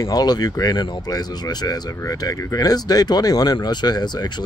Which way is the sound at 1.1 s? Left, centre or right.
Left.